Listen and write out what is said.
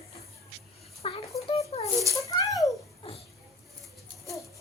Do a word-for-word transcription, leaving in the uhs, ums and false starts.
पाड कुठे पण? काय?